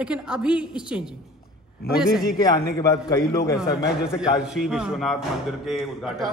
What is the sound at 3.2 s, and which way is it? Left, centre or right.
A woman's voice, centre.